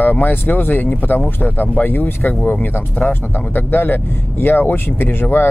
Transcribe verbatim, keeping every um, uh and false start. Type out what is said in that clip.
Мои слезы не потому, что я там боюсь, как бы мне там страшно там и так далее. Я очень переживаю.